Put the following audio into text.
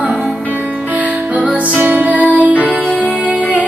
おしまい。